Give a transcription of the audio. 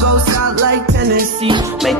Go south like Tennessee. Make